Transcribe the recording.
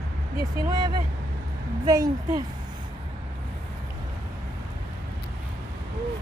19, 20.